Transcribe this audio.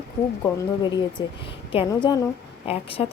খুব গন্ধ বেরিয়েছে। কেন জানো? একসাথে।